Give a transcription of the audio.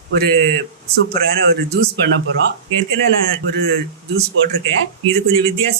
ஒரு சூப்பரான ஒரு ஜூஸ் பண்ண போகிறோம். ஏற்கனவே நான் ஒரு ஜூஸ் போட்டிருக்கேன். இது கொஞ்சம் வித்தியாசம்.